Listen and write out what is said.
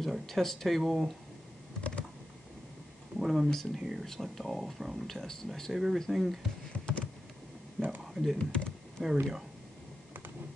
Our test table. What am I missing here? Select all from test. Did I save everything? No, I didn't. There we go.